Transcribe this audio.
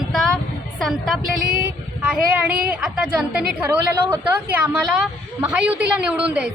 जनता संतापलेली आहे आणि आता जनतेने ठरवलेलं होतं की आम्हाला महायुतीला निवडून द्यायचं.